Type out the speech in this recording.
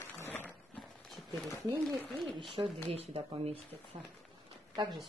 4 книги и еще 2 сюда поместятся. Также